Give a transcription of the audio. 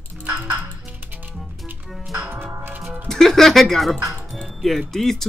I got him. Yeah, these two.